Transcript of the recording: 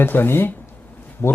했더니.